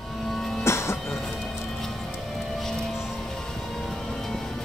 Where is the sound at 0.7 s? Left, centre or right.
Left.